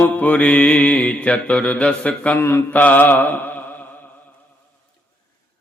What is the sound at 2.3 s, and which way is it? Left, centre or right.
Mantra, left.